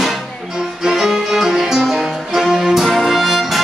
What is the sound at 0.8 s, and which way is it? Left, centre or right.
Music, centre.